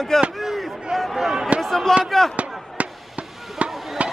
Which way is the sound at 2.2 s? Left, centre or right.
Centre.